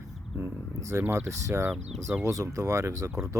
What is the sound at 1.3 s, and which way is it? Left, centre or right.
Speech, right.